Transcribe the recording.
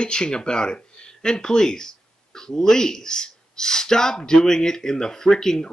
Bitching about it. And please, please stop doing it in the freaking